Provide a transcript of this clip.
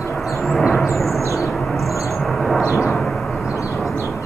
(no speech)